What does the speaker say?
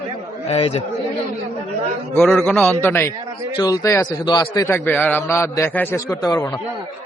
এই যে গরুর কোনো অন্ত নেই, চলতেই আছে, শুধু আসতেই থাকবে, আর আমরা দেখায় শেষ করতে পারবো না।